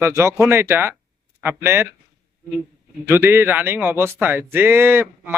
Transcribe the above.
তা যখন এটা আপনার যদি রানিং অবস্থায় যে